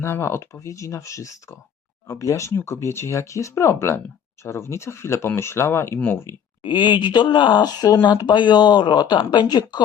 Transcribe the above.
Znała odpowiedzi na wszystko. Objaśnił kobiecie, jaki jest problem. Czarownica chwilę pomyślała i mówi. Idź do lasu nad Bajoro, tam będzie.